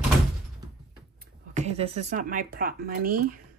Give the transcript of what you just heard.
Okay, this is not my prop money.